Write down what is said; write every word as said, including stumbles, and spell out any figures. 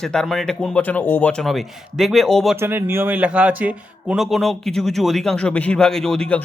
তার মানে এটা কোন বচন? ও বচন হবে। দেখবে ও বচনের নিয়মে লেখা আছে কোনো কোনো, কিছু কিছু, অধিকাংশ, বেশিরভাগ, এই যে অধিকাংশ।